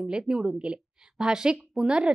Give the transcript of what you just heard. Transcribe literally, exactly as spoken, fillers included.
असेंब्लीत निवडून गेले. भाषिक पुनर्रचना.